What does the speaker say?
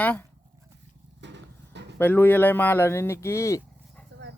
ไปลุยอะไรมาล่ะนี่นิกกี้ สวัส